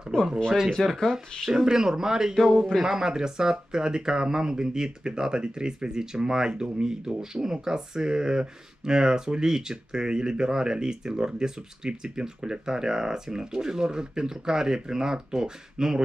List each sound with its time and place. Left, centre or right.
0.7 s speech: centre
1.5 s speech: centre
2.5 s speech: centre
2.8 s speech: centre